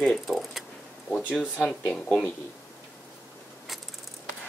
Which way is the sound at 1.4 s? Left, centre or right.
Centre.